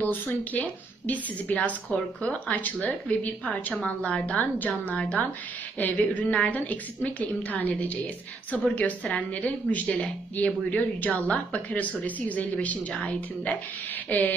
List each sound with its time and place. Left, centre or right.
0.0 s a woman's voice: left